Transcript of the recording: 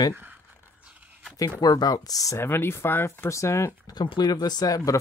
I think we're about 75% complete of the set, but